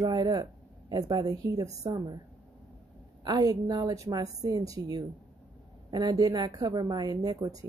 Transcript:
Dried up as by the heat of summer. I acknowledged my sin to you, and I did not cover my iniquity.